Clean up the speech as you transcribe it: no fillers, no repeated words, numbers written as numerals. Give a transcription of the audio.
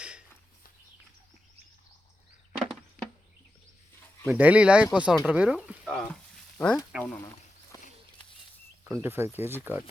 మీరు డైలీ ఇలాగే కోస్తా ఉంటారు మీరు? అవునన్నా. 25 kg cot.